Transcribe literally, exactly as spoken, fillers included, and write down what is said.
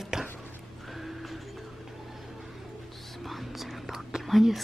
Sponsor Pokemon.